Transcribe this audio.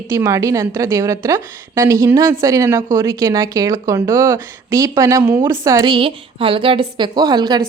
ರೀತಿ ಮಾಡಿ ನಂತರ ದೇವ್ರ ಹತ್ರ ನಾನು ಇನ್ನೊಂದು ಸರಿ ನನ್ನ ಕೋರಿಕೆನ ಕೇಳಿಕೊಂಡು ದೀಪನ 3 ಸಾರಿ ಅಲ್ಗಾಡಿಸ್ಬೇಕು.